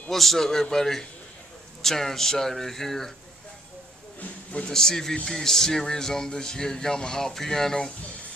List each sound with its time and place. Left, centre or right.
0.1 s speech: centre
4.2 s a sound: left
4.6 s speech: centre